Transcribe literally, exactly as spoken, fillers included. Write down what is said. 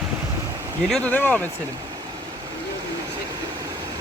Geliyordu değil mi Ahmet Selim?